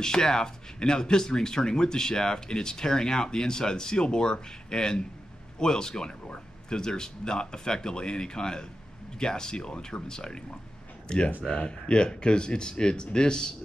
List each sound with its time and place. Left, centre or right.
0.0 s speech: centre